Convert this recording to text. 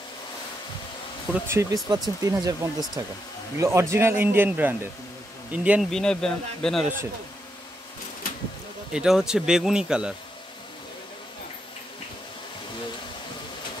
পুরো three piece পাচ্ছেন 3050 টাকা। এগুলো অরিজিনাল ইন্ডিয়ান ব্র্যান্ডের, ইন্ডিয়ান বিনয় বেনারসের। এটা হচ্ছে বেগুনি কালার।